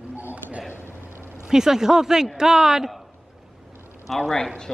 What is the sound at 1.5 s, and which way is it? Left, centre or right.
Speech, centre.